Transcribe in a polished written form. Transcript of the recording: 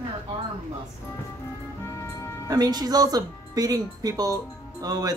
Her arm muscle. I mean, she's also beating people with